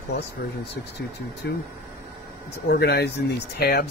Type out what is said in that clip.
Plus version 6222. It's organized in these tabs.